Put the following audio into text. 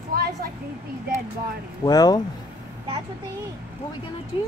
Flies like to eat these dead bodies. Well, that's what they eat. What are we gonna do?